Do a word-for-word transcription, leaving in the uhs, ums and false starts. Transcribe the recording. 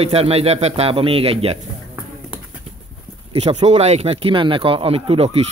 Reuter megy repetába még egyet. És a flóráik meg kimennek, a, amit tudok is.